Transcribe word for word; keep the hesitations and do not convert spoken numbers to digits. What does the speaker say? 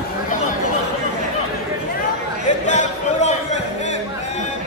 Get that foot off your hip, man.